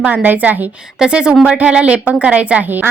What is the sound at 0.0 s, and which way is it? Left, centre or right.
Speech, right.